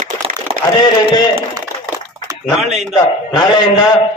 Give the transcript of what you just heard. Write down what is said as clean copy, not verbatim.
ಅದೇ ರೀತಿ ನಾಳೆಯಿಂದ.